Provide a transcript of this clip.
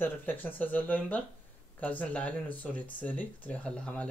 ሪፍሌክሽን ስለ ዘሎ እዩ እምበር ካብዚ ንላዕሊ ንጹር እዩ እቲ ስእሊ ክትሪኦ ከለኻ ማለት።